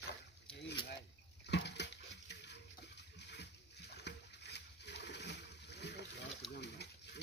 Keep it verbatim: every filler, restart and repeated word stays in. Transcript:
ভাই।